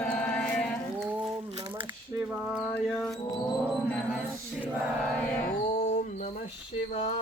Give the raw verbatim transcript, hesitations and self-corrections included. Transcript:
ಓಂ ನಮಃ ಶಿವಾಯ. ಓಂ ನಮಃ ಶಿವಾಯ. ಓಂ ನಮಃ ಶಿವಾಯ.